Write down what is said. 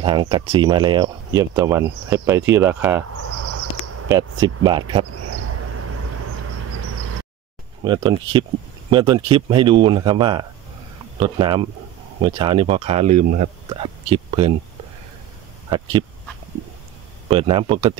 ถางกัดสีมาแล้ว เยี่ยมตะวันให้ไปที่ราคา 80 บาทครับ เมื่อต้นคลิปให้ดูนะครับว่ารดน้ำเมื่อเช้านี้พ่อค้าลืมนะครับอัดคลิปเพลิน อัดคลิป เปิดน้ำปกติ